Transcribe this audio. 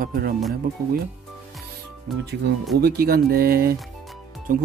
카페를 한번 해볼 거고요. 그리고 지금 500기가인데 정품.